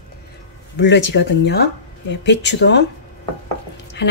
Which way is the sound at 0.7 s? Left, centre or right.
Left.